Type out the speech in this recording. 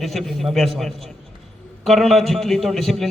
ડિસિપ્લિનમાં બેસવાનું છે. કર્ણ જેટલી તો ડિસિપ્લિન.